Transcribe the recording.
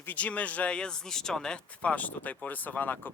Widzimy, że jest zniszczony, twarz tutaj porysowana.